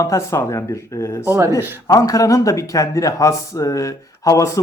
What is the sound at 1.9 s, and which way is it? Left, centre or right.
A man's voice, left.